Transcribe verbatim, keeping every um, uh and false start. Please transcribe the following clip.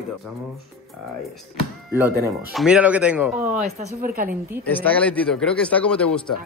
Estamos. Ahí está. Lo tenemos. Mira lo que tengo. Oh, está súper calentito. ¿eh? Está calentito, creo que está como te gusta.